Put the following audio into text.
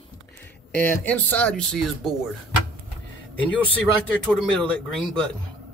And inside you see his board. And you'll see right there toward the middle that green button.